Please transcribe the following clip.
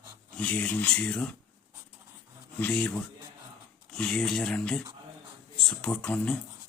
7 0, B board 7 2, support 1.